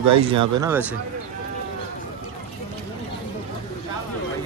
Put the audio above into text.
Guys यहाँ पे ना वैसे।